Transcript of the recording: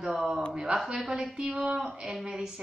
Cuando me bajo del colectivo, él me dice: